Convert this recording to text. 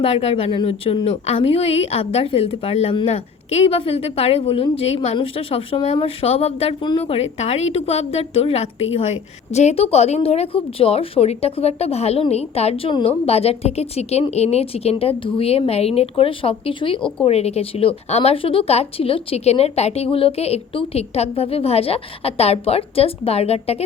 Burger বানানোর জন্য। আমিও এই আবদার ফেলতে পারলাম না। কেই বা ফেলতে পারে বলুন? যেই মানুষটা সবসময় আমার সব আবদার পূর্ণ করে, তার এইটুকু আবদার তো রাখতেই হয়। যেহেতু কদিন ধরে খুব জ্বর, শরীরটা খুব একটা ভালো নেই, তার জন্য বাজার থেকে চিকেন এনে চিকেনটা ধুয়ে ম্যারিনেট করে সব কিছুই ও করে রেখেছিল। আমার শুধু কাজ ছিল চিকেনের প্যাটিগুলোকে একটু ঠিকঠাকভাবে ভাজা আর তারপর জাস্ট বার্গারটাকে।